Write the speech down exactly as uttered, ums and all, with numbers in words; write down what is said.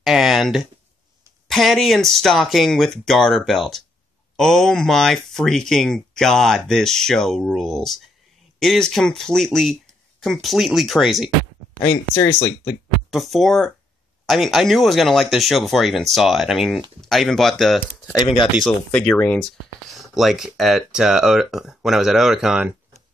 And Panty and Stocking with Garter Belt. Oh my freaking god, this show rules. It is completely, completely crazy. I mean, seriously, like, before... I mean, I knew I was gonna like this show before I even saw it. I mean, I even bought the... I even got these little figurines, like, at, uh, when I was at Otakon.